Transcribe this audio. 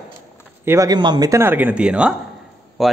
ඒ වගේම මම මෙතන අරගෙන තියෙනවා.